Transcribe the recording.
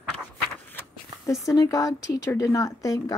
The synagogue teacher did not thank God.